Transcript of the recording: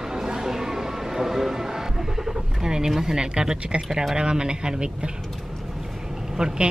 Ya venimos en el carro, chicas, pero ahora va a manejar Víctor. ¿Por qué?